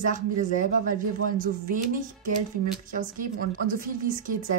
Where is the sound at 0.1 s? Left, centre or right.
Right.